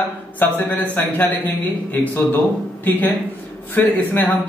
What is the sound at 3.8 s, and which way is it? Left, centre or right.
Speech, left.